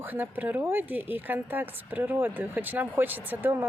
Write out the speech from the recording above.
На природі і контакт з природою, хоч нам хочеться вдома.